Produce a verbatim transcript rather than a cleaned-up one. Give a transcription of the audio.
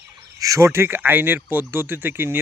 সঠিক আইনের পদ্ধতিতে কি?